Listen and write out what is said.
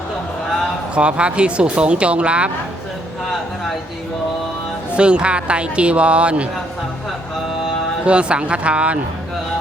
ขอพระภิกษุสงฆ์จงรับ ซึ่งผ้าไตรจีวร ซึ่งผ้าไตรจีวร เครื่องสังฆทาน เครื่องสังฆทาน